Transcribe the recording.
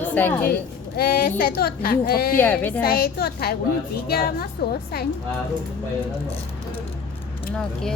Xais tuaj thaiv, xais tuaj thaiv kuv niag txiv cia muab xuas xais. Noj kiag.